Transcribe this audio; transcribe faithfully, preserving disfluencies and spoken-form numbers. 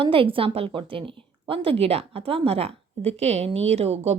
ಒಂದು ಎಕ್ಸಾಂಪಲ್ ಕೊಡ್ತೀನಿ. ಒಂದು ಗಿಡ ಅಥವಾ ಮರ, ಇದಕ್ಕೆ ನೀರು, ಗೊಬ್ಬರ.